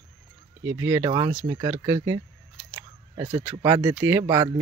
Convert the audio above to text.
ये भी एडवांस में कर करके ऐसे छुपा देती है, बाद में।